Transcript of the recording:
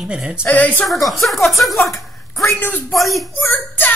Minutes. Hey, Server Clock, Server Clock, Server Clock! Great news, buddy! We're